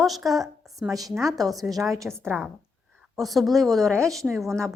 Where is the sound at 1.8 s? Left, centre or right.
Right.